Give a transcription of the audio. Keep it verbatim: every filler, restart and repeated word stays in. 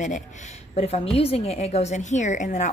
Minute. But if I'm using it, it goes in here, and then I